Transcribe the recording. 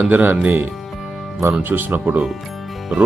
మందిరాన్ని మనం చూసినప్పుడు.